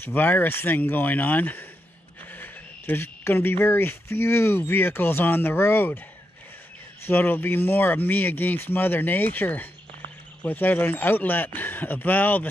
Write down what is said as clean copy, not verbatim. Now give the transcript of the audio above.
Virus thing going on, there's going to be very few vehicles on the road. So it'll be more of me against Mother Nature without an outlet, a valve.